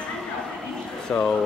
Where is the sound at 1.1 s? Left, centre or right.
Left.